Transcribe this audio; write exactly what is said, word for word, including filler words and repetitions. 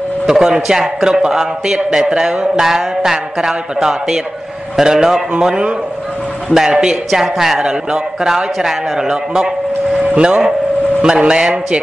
ប្រគុណចាស់គ្រប់ព្រះអង្គទៀតដែលត្រូវដើរតាមក្រោយបន្តទៀត។ រលកមុនដែលពាក្យចាស់ថារលកក្រោយច្រើនរលកមុខនោះ មិនមែនជា